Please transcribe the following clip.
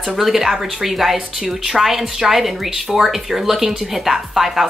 It's a really good average for you guys to try and strive and reach for if you're looking to hit that 5,000